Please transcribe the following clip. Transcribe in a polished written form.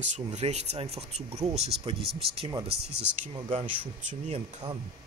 Und rechts einfach zu groß ist bei diesem Skimmer, dass dieses Skimmer gar nicht funktionieren kann.